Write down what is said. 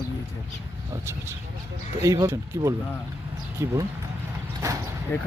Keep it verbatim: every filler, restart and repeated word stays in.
গিয়েছে। আচ্ছা আচ্ছা, তো এইভাবে কি বলবেন? হ্যাঁ। কি বলুন? এখানে।